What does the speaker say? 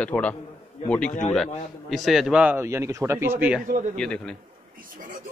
थोड़ा मोटी खजूर है, इससे अजवा यानी कि छोटा पीस भी है, ये देख लें।